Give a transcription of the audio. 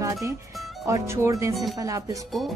दें और छोड़ दें सिंपल आप इसको।